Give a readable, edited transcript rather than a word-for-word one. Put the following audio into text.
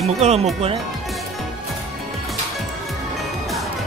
Mục ơi là mục rồi đấy.